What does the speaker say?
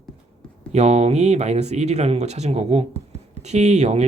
0이 마이너스 1이라는 거 찾은 거고 t0일.